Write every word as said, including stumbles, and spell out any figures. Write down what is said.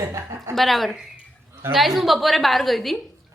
બરાબર. ગાઈસ, હું બપોરે બહાર ગઈ હતી.